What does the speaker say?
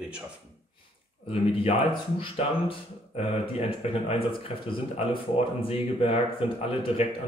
Gerätschaften? Also im Idealzustand, die entsprechenden Einsatzkräfte sind alle vor Ort in Segeberg, sind alle direkt an